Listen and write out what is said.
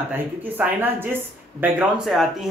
आता है, क्योंकि साइना जिस बैकग्राउंड से आती।